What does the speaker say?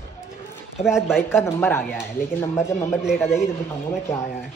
अबे आज बाइक का नंबर आ गया है, लेकिन नंबर जब नंबर प्लेट आ जाएगी तब दिखाऊंगा मैं क्या आया है।